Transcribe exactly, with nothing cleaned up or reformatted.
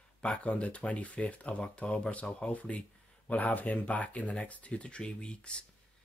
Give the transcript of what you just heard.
back on the twenty-fifth of October. So hopefully we'll have him back in the next two to three weeks.